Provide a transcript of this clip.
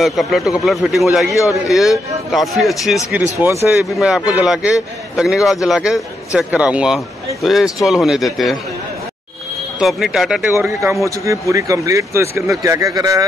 Coupler to coupler fitting हो जाएगी। और ये काफ़ी अच्छी इसकी रिस्पॉन्स है। ये भी मैं आपको जला के लगने के बाद जला के चेक कराऊंगा। तो ये इंस्टॉल होने देते हैं। तो अपनी टाटा टिगोर की काम हो चुकी है पूरी कंप्लीट। तो इसके अंदर क्या क्या करा है।